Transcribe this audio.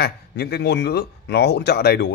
Những cái ngôn ngữ nó hỗ trợ đầy đủ.